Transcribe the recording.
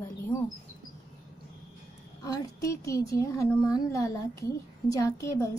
वाली हूँ। आरती कीजिए हनुमान लाला की, जाके बल।